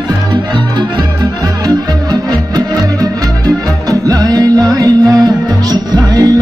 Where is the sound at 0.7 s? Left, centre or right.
Right.